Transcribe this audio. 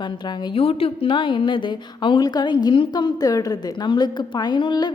பண்ணுறாங்க. யூடியூப்னால் என்னது? அவங்களுக்கான இன்கம் தேடுறது. நம்மளுக்கு பயனுள்ள.